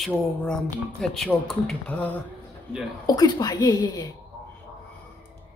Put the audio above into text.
That's your kutupa. Yeah. Oh, kutupa, yeah.